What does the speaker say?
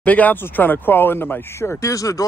Big Ounce was trying to crawl into my shirt. Here's an adorable.